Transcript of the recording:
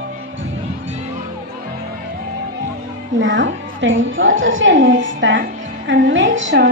Now bring both of your legs back and make sure